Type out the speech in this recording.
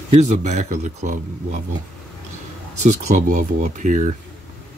Here's the back of the club level. It says club level up here.